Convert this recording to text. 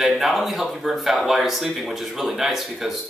They not only help you burn fat while you're sleeping, which is really nice because